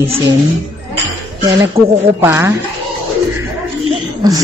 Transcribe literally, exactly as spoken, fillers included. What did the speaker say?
Kaya nagkukuko pa.